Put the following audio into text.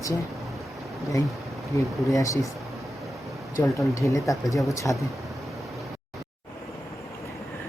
যাই গিয়ে ঘুরে আসিস, জল টল ঢেলে তারপরে যাবো ছাদে।